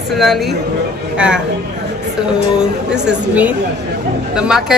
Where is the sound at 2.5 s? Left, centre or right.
Centre.